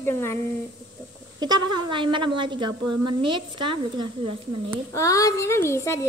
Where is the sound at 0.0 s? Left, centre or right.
Centre.